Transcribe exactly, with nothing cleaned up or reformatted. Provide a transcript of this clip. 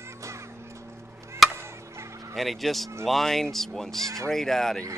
And he just lines one straight out of here.